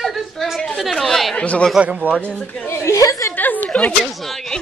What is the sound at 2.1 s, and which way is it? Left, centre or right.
Speech, right.